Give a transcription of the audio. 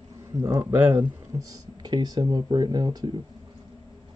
Not bad. Let's case him up right now, too.